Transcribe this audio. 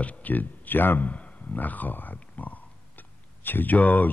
که جم نخواهد ماند. چه جای.